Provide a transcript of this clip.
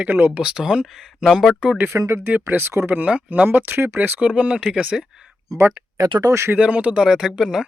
ট্যাকেলে অভ্যস্ত হন। Number 2, defender দিয়ে প্রেস করবেন না। নাম্বার 3, প্রেস করবেন না ঠিক আছে, বাট এতটাও সিধার মতো দাঁড়ায় থাকবেন না।